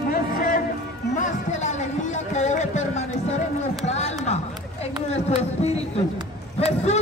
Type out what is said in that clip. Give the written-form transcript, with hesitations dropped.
No son más que la alegría que debe permanecer en nuestra alma, en nuestro espíritu. Jesús.